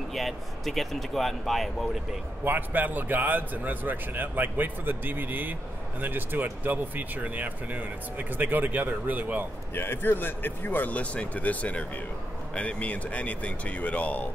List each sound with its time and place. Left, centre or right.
0.1 s speech: centre
2.4 s a man's voice: right
9.8 s speech: left